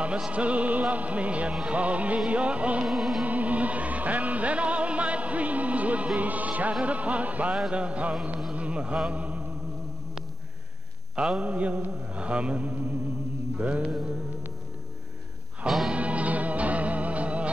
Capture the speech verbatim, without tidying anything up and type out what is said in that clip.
Promise to love me and call me your own, and then all my dreams would be shattered apart by the hum, hum of your hummingbird heart.